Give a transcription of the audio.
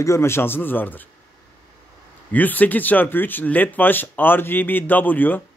Görme şansınız vardır. 108x3 LED Wash RGBW.